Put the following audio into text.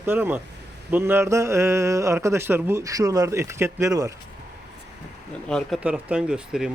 Ama bunlarda arkadaşlar bu şuralarda etiketleri var. Yani arka taraftan göstereyim.